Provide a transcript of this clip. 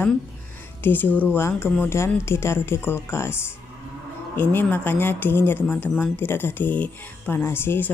Di suhu ruang, kemudian ditaruh di kulkas. Ini makannya dingin ya teman-teman, tidak usah dipanasi.